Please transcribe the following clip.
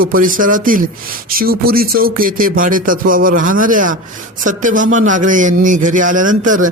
परिसरातील शिवपुरी चौक येथे भाडे तत्वावर राहणाऱ्या सत्यभामा नागरे यांनी घरी आल्यानंतर.